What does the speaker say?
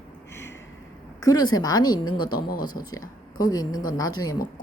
그릇에 많이 있는 거 떠먹어, 서주야. 거기 있는 건 나중에 먹고.